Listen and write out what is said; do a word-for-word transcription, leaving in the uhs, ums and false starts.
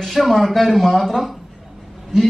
ലക്ഷം ആൾക്കാർ മാത്രം ഈ.